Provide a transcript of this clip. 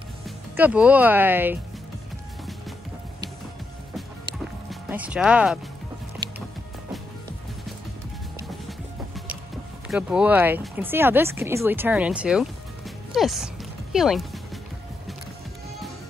Good boy. Nice job. Good boy. You can see how this could easily turn into this, heeling.